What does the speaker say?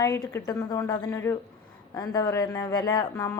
ആയിട്ട് കിട്ടുന്നത് കൊണ്ട് അതിനൊരു എന്താ പറയുന്നത് വില.